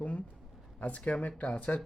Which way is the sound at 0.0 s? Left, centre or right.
Left.